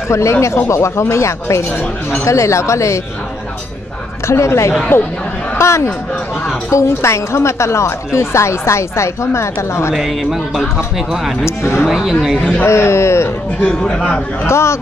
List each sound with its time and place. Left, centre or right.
0.1 s a woman's voice: left
4.3 s a woman's voice: left
9.9 s speech: centre
11.4 s a woman's voice: left
11.8 s speech: centre
12.6 s a woman's voice: left
13.6 s speech: left
14.4 s a woman's voice: left